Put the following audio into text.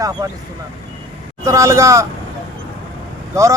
ఆహ్వానిస్తున్నాను. సంవత్సరాలుగా గౌరవ.